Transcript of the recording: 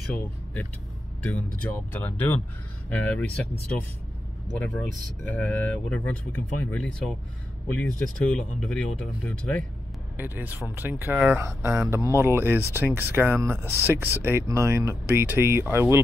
Show it doing the job that I'm doing, resetting stuff, whatever else we can find really. So we'll use this tool on the video that I'm doing today. It is from ThinkCar and the model is ThinkScan 689BT. I will